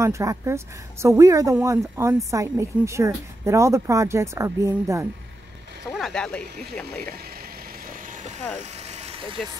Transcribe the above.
Contractors. So we are the ones on site making sure that all the projects are being done. So we're not that late. Usually I'm later. So, because they're just